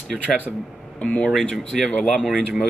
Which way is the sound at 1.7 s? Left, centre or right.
Centre.